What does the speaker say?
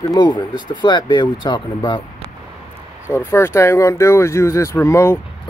It moving. This is the flatbed we're talking about. So the first thing we're going to do is use this remote.